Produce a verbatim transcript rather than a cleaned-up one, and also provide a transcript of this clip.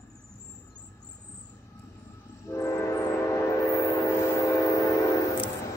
(no speech)